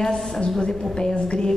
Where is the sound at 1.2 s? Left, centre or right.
Left.